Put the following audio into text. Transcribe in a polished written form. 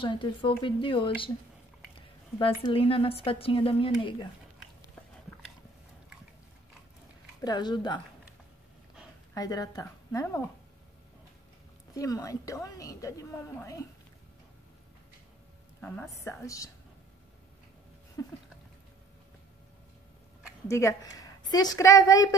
Gente, foi o vídeo de hoje. Vaselina nas patinhas da minha nega. Pra ajudar a hidratar, né, amor? De mãe tão linda de mamãe. A massagem. Diga, se inscreve aí,